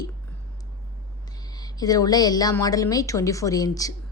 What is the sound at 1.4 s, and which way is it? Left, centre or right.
A woman's voice, centre.